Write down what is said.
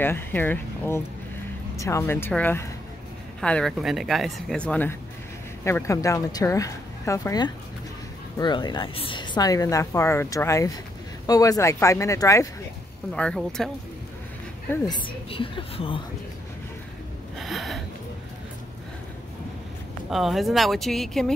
Here, Old Town Ventura. Highly recommend it, guys. If you guys want to ever come down Ventura, California. Really nice. It's not even that far of a drive. What was it, like 5-minute drive? Yeah. From our hotel? This is beautiful. Oh, isn't that what you eat, Kimmy?